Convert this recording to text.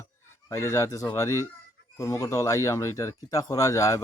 পাইলে যাতে সরকারি কর্মকর্তা আইয়া আমরা এটার কিতা করা যায়।